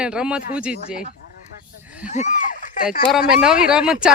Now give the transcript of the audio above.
રમત હુજી જ જાય. પરમે નવી રમત.